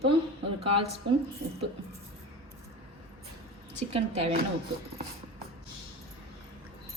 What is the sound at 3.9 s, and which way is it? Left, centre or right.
Speech, right.